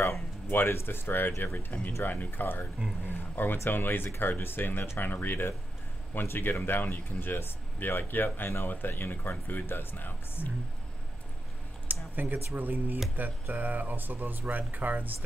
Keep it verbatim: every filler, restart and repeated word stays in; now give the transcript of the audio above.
Out what is the strategy every time you draw a new card. Mm-hmm. Or when someone lays a card, just sitting there trying to read it. Once you get them down, you can just be like, yep, I know what that unicorn food does now. Mm-hmm. I think it's really neat that uh, also those red cards.